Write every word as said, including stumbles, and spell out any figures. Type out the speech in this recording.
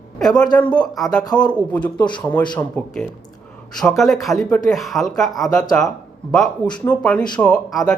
এবার জানবো আদা খাওয়ার উপযুক্ত সময় সম্পর্কে। সকালে খালি পেটে হালকা আদা চা বা উষ্ণ পানি সহ আদা।